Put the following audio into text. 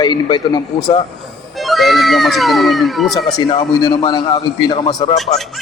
Kainin ba ito ng pusa? Dahil nagmamasid na naman yung pusa kasi naamoy na naman ang aking pinakamasarap at